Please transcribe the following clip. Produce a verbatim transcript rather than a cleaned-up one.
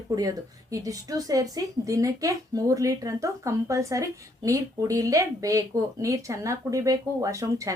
ಕುಡಿಯೋದು. ಇದಿಷ್ಟು ಸೇರಿಸಿ ದಿನಕ್ಕೆ ಮೂರು ಲೀಟ್ರ್ ಅಂತೂ ಕಂಪಲ್ಸರಿ ನೀರು ಕುಡಿಲೇಬೇಕು. ನೀರು ಚೆನ್ನಾಗಿ ಕುಡಿಬೇಕು, ವಾಶ್ರೂಮ್ ಚೆನ್ನಾಗಿ.